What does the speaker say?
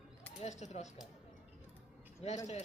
Jeszcze troszkę. Jeszcze,